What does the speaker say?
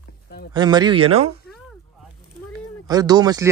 अरे मरी हुई है ना वो। अरे दो मछली।